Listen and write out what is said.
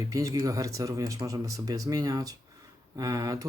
5 GHz również możemy sobie zmieniać.